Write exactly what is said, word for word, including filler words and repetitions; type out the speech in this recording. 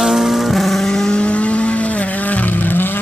(no speech)